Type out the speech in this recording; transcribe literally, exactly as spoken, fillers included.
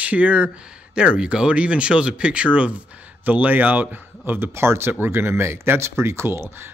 Here, there you go. It even shows a picture of the layout of the parts that we're gonna make. That's pretty cool.